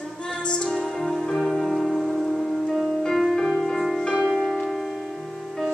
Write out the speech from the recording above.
Master.